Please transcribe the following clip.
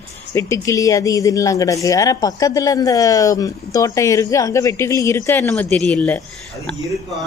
வெட்டுக்கிளி அது இதுன்னெலாம் கிடக்கு. ஆனால் பக்கத்தில் அந்த தோட்டம் இருக்குது, அங்கே வெட்டுக்கிளி இருக்கா என்னமோ தெரியல. அது இருக்கும்.